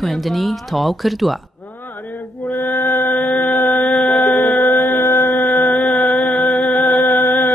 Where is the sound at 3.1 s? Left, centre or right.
Left.